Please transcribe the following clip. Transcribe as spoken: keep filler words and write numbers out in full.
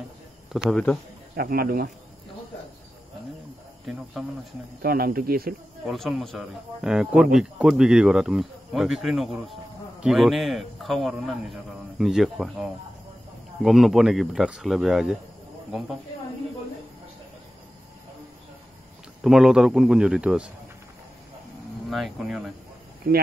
তথাপিতো? এক মাহ দুমাহ। এনে তিনি সপ্তাহমান হৈছে নেকি। তোমাৰ নামটো কি আছিল? পলচন মুছাহাৰী। এ, ক'ত বিক- ক'ত বিক্ৰী কৰা তুমি? মই বিক্ৰী নকৰোঁ ছাৰ। মই কি কৰ? এনেই খাওঁ আৰু না নিজৰ কাৰণে। নিজে খোৱা? অঁ। গম নোপোৱা নেকি ড্ৰাগছ খালে বেয়া যে? গম পাওঁ। তোমাৰ লগত আৰু কোন কোন জড়িত আছে? নাই, কোনেও নাই। তুমি।